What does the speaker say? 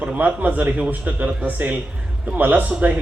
परमात्मा जर ही गोष्ट करत नसेल तर मला सुद्धा ही.